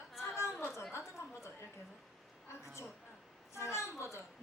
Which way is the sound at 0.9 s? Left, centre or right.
Left.